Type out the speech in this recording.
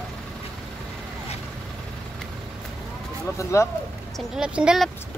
Sendelap, sendelap. Sendelap, sendelap.